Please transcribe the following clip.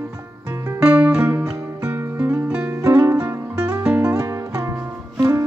(no speech)